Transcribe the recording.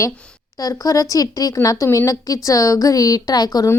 तर खरंच ही ट्रिक ना तुम्ही नक्कीच घरी ट्राय करून.